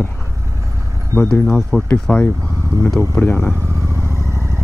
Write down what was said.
बद्रीनाथ 45, हमने तो ऊपर जाना है।